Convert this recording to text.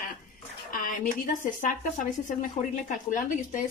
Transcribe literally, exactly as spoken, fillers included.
a medidas exactas. A veces es mejor irle calculando y ustedes